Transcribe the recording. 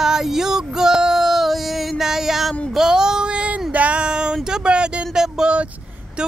Are you going? I am going down to Bird in the Bush to